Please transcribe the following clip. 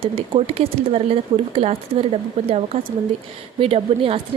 Court కేసుల ద్వారా లేదా పూర్వీకుల ఆస్తి ద్వారా డబ్బు పొందే అవకాశం ఉంది. మీ డబ్బుని, ఆస్తిని.